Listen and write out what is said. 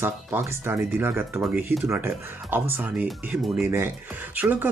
පාකිස්තානය දිනාගත්ත වගේ හිතුණට අවසානයේ එහෙම වුණේ නෑ. ශ්‍රී ලංකා.